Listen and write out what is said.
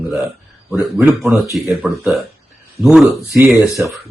ஒரு விழிப்புணர்ச்சி ஏற்படுத்த 100 CISF.